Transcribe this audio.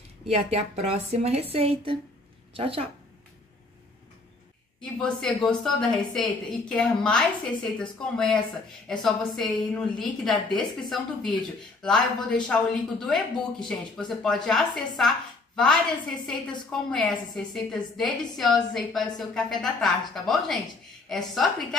E até a próxima receita. Tchau, tchau! E você gostou da receita e quer mais receitas como essa? É só você ir no link da descrição do vídeo. Lá eu vou deixar o link do e-book, gente. Você pode acessar várias receitas como essas, receitas deliciosas aí para o seu café da tarde, tá bom, gente? É só clicar.